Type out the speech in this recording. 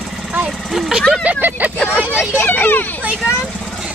Hi. Guys, are you guys ready to the playground?